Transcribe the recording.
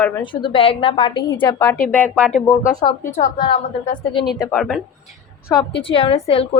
পারবেন। শুধু ব্যাগ না, পার্টি হিজাব, party bag, party বোরকা সব কিছু আপনারা আমাদের কাছ থেকে নিতে পারবেন। সব কিছুই আমরা সেল করি।